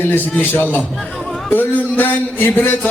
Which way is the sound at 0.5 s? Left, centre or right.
Left.